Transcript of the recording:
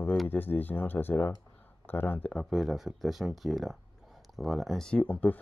Nouvelle vitesse des juniors, ça sera 40 après l'affectation qui est là. Voilà, ainsi on peut